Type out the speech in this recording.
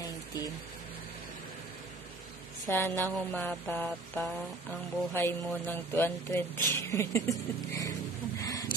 19. Sana humaba pa ang buhay mo ng 120 years.